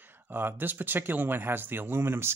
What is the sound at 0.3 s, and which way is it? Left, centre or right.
Speech, right.